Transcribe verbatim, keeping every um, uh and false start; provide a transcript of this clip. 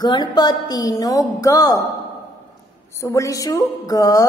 ગણપતિનો ગ. શું બોલીશું? ગ.